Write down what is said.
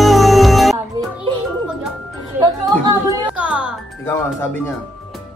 Sabi. Totoo ka ba yun? Ka. Ikaw ah, sabi niya.